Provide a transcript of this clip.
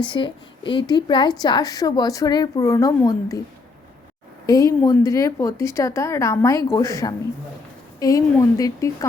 আছে। এটি প্রায় 400 বছরের পুরনো মন্দির। এই মন্দিরের প্রতিষ্ঠাতা রামাই গোস্বামী। এই মন্দিরটি।